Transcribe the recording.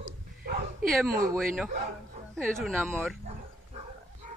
Y es muy bueno, es un amor.